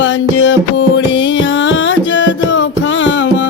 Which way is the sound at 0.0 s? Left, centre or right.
Left.